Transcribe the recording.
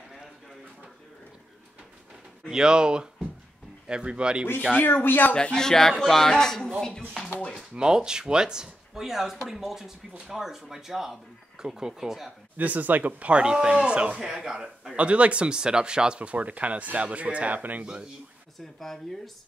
Yo, everybody, we got that Jackbox. Mulch? What? Well, yeah, I was putting mulch into people's cars for my job. And Cool. This is like a party thing, so. Okay, I got it. I'll do like some setup shots before to kind of establish what's happening, but. Let's say in 5 years.